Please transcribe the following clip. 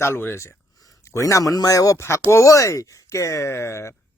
ચાલુ રહેશે. કોઈના મનમાં એવો ફાકો હોય કે